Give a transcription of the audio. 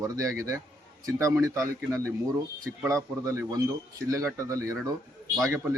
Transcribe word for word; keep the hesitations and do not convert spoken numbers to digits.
ವರದಿಯಾಗಿದೆ. ಚಿಂತಾಮಣಿ ತಾಲೂಕಿನಲ್ಲಿ ಮೂರು, ಚಿಕ್ಕಬಳ್ಳಾಪುರದಲ್ಲಿ ಒಂದು, ಶಿಡ್ಲಘಟ್ಟದಲ್ಲಿ ಎರಡು, ಬಾಗೇಪಲ್ಲಿ.